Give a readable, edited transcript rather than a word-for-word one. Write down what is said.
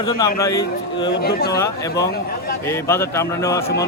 জন্য আমরা এই উদ্যোগ নেওয়া এবং এই বাজারটা আমরা নেওয়া সময়।